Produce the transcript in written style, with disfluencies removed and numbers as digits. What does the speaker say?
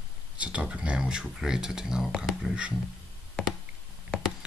It's a topic name which we created in our configuration.